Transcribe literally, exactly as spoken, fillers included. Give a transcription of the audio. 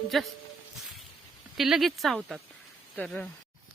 जास्त ते लगेच चावतात. तर.